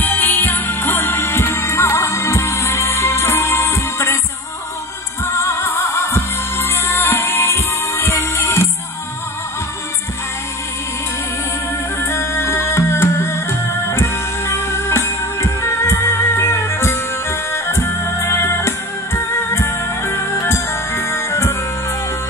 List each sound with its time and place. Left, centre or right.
0.0 s music: left
5.2 s music: left
12.0 s music: left
12.6 s music: left
18.2 s music: left
18.5 s music: left